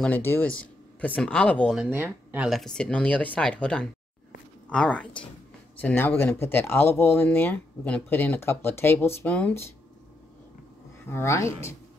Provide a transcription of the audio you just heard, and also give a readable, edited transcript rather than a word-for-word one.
I'm going to do is put some olive oil in there, and I left it sitting on the other side. Hold on. All right. So now we're going to put that olive oil in there. We're going to put in a couple of tablespoons. All right.